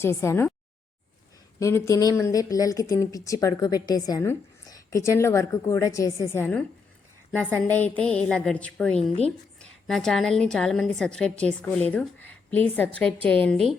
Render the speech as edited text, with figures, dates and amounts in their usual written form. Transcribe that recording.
చేశాను. నేను తినే ముందే పిల్లలకి తినిపించి పడుకోబెట్టేశాను. కిచెన్లో వర్క్ కూడా చేసేసాను. నా సండే అయితే ఇలా గడిచిపోయింది. నా ఛానల్ని చాలామంది సబ్స్క్రైబ్ చేసుకోలేదు, ప్లీజ్ సబ్స్క్రైబ్ చేయండి.